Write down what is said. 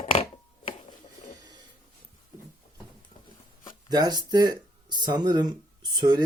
Derste sanırım.